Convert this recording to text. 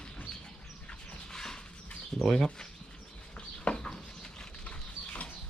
โรยครับ